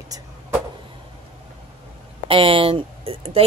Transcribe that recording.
And they